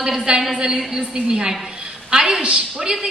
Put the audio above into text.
The designers are listening behind. Ayush, what do you think?